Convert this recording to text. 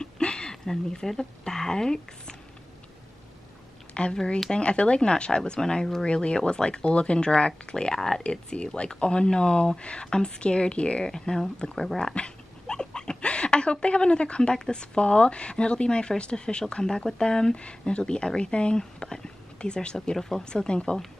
And then these are the bags. Everything. I feel like Not Shy was when I really was like looking directly at ITZY, like, oh no, I'm scared here. And now look where we're at. I hope they have another comeback this fall, and it'll be my first official comeback with them, and it'll be everything. But these are so beautiful. So thankful.